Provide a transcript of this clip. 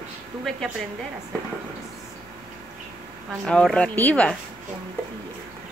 Tuve que aprender a hacer todo eso. Cuando ahorrativa. Con mi tía.